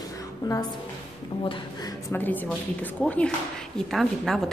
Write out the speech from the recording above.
У нас вот, смотрите, вот вид из кухни, и там видна вот